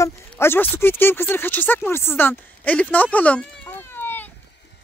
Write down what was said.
Acaba Squid Game kızını kaçırsak mı hırsızdan? Elif, ne yapalım?